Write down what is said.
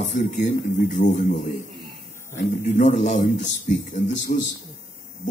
Kafir came and we drove him away. And we did not allow him to speak. And this was